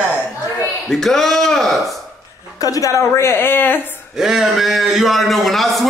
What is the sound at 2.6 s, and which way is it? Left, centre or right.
A woman's voice, left.